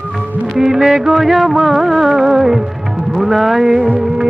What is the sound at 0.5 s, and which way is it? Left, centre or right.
Music, centre.